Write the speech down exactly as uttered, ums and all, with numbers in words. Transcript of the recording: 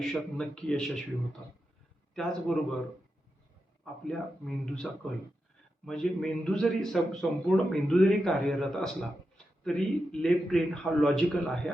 आयुष्यात नक्की यशस्वी होतात. त्याचबरोबर आपल्या मेंदूचा कल, म्हणजे मेंदू जरी सं संपूर्ण मेंदू जरी कार्यरत असला तरी लेफ्ट ब्रेन हा लॉजिकल आहे.